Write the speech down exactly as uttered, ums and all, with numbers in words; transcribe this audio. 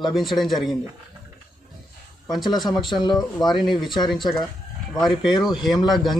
లభించడం జరిగింది. పంచుల సమక్షంలో వారిని విచారించగా వారి పేరు హేమ్లా గంగ్.